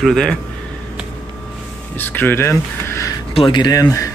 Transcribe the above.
Screw there. You screw it in, plug it in.